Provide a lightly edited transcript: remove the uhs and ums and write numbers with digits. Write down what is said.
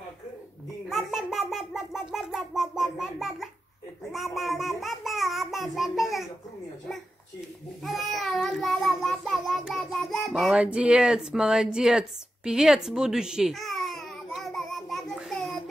Молодец, молодец. Певец будущий.